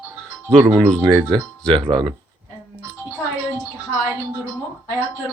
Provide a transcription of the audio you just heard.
Durumunuz neydi Zehra Hanım? 2 ay önceki halim, durumum, ayaklarım.